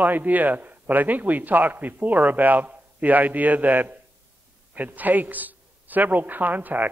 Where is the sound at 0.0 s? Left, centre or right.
Right.